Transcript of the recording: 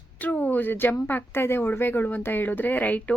Jump ಆಗ್ತಾ ಇದೆ ಒಡವೆಗಳು ಅಂತ ಹೇಳಿದ್ರೆ ರೈಟು.